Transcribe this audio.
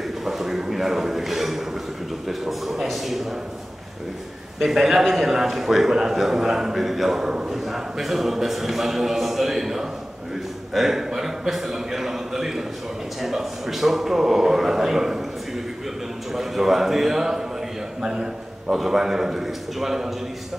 L'ho fatto riilluminare, lo vedi anche da dietro, questo è più giottesco ancora. Eh sì, esatto. Beh, bella vederla anche Poi con quell'altro più grande. Vedi, dialoga con Esatto. Questa dovrebbe essere l'immagine della Maddalena. Hai visto? Eh? Guarda, questa era la Maddalena di solito. Certo. Qui sotto la Maddalena. Sì, perché qui abbiamo Giovanni Giovanni. Matteo e Maria. Maria. No, Giovanni Evangelista. Giovanni Evangelista.